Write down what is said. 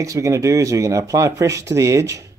Next we're going to do is we're going to apply pressure to the edge.